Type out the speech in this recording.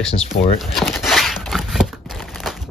License for it.